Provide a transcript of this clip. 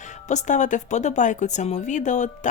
Поставити вподобайку цьому відео та